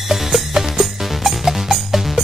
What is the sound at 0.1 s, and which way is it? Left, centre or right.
Music, centre.